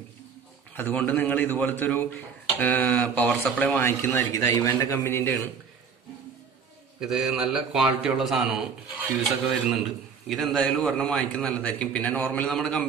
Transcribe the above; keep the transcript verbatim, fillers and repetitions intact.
അതുകൊണ്ട് നിങ്ങൾ ഇതുപോലത്തെ ഒരു പവർ സപ്ലൈ വാങ്ങിക്കുന്നതായിരിക്കും. ഇത് ഐവാന്റെ കമ്പനീന്റെയാണ്. ഇത് നല്ല ക്വാളിറ്റി ഉള്ള സാധനമാണ്. ഫ്യൂസൊക്കെ വരുന്നുണ്ട്. ഇതെന്തായാലും ഒരെണ്ണം വാങ്ങിക്കുന്നത് നല്ലതായിരിക്കും. പിന്നെ നോർമലി നമ്മുടെ കമ്പനി.